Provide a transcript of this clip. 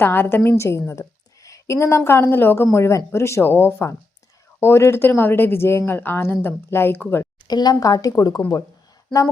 താരതമ്യം ചെയ്യുന്നത്. ഇന്ന് നാം കാണുന്ന ലോകം മുഴുവൻ ഒരു ഷോ ഓഫാണ്. ഓരോരുത്തരും അവരുടെ വിജയങ്ങൾ, ആനന്ദം, ലൈക്കുകൾ എല്ലാം കാട്ടിക്കൊടുക്കുമ്പോൾ.